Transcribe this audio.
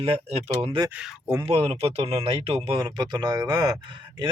இல்லை, இப்போ வந்து 9:31, நைட்டு 9:31 ஆகுதான்.